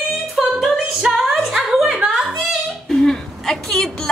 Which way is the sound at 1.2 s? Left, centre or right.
Centre.